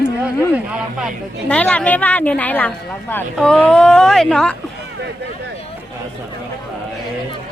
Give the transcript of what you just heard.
ไหนล่ะแม่บ้านอยู่ไหนล่ะ โอ้ยเนาะ อาสาขาย